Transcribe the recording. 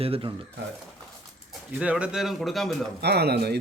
ചെയ്തിട്ടുണ്ട്. ഇത് എവിടത്തേലും കൊടുക്കാൻ പറ്റുമോ? ആ.